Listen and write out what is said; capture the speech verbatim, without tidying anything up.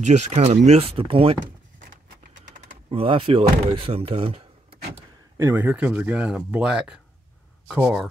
Just kind of missed the point. Well, I feel that way sometimes. Anyway, here comes a guy in a black car.